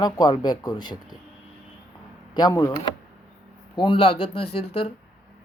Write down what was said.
Call back करू शकते. त्यामुळं फोन लागत नसेल तर.